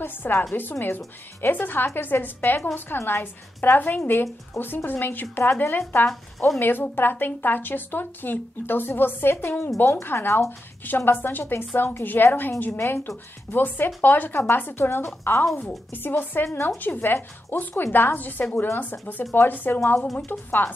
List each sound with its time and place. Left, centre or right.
0.0 s a woman's voice: left
20.0 s speech: centre
20.2 s a woman's voice: left